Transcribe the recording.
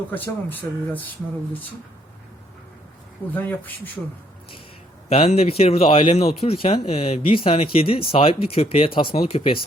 Çok açamamış tabii biraz şişman olduğu için. Buradan yapışmış onu. Ben de bir kere burada ailemle otururken bir tane kedi sahipli köpeğe, tasmalı köpeğe.